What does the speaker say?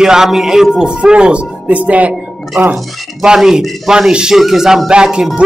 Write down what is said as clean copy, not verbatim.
I mean April Fools. This that bunny shit, 'cause I'm back in.